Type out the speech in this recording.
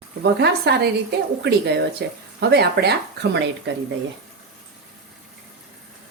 વઘાર સારી રીતે ઉકળી ગયો છે. હવે આપણે આ ખમણ એડ કરી દઈએ.